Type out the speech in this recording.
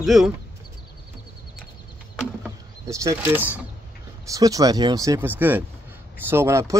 Do is check this switch right here and see if it's good. So when I push